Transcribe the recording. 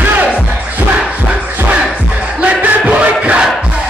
Swag, swag, swag. Let that boy cut.